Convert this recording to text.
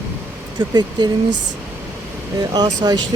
Köpeklerimiz asayişli.